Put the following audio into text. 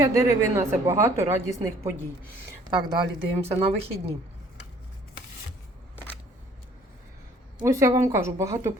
Деревина — це багато радісних подій. Так, далі дивимося на вихідні. Ось я вам кажу, багато.